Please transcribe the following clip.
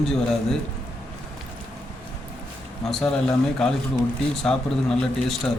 வராது. மசாலா எல்லாமே காலிஃப்ளவர் ஒட்டி சாப்பிட்றதுக்கு நல்ல டேஸ்ட்டாக இருக்கும்.